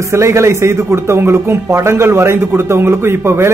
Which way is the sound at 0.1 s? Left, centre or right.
Right.